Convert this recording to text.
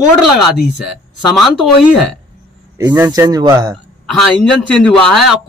Code लगा दी है, सामान तो वही है। इंजन चेंज हुआ है। हाँ, इंजन चेंज हुआ है। अब।